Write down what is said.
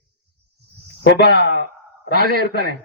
ಒಬ್ಬ ರಾಜ ಇರ್ತಾನೆ.